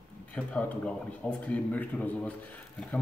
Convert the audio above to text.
Cap hat oder auch nicht aufkleben möchte oder sowas, dann kann